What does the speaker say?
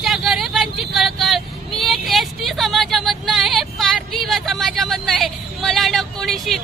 गरिबांची कळकळ. मी एक ST समाजामधनं आहे, पारधी समाजामधनं आहे. मला न कोणी.